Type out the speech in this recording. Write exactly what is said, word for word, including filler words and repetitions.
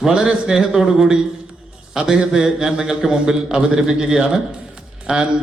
വളരെ സ്നേഹത്തോടു കൂടി അദ്ദേഹത്തെ ഞാൻ നിങ്ങൾക്ക് മുമ്പിൽ അവതരിപ്പിക്കുകയാണ്. ആൻഡ്.